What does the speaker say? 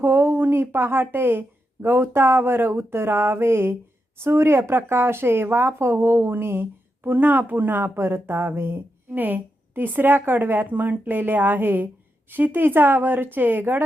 होऊनी पहाटे गवतावर उतरावे, सूर्यप्रकाशे वाफ होऊनी पुन्हा पुन्हा परतावे. ने तिसऱ्या कडव्यात म्हटलेले आहे, क्षितिजावरचे गड.